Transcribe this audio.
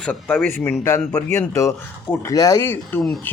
27 मिनिटांपर्यंत कुठल्याही तुमच्या.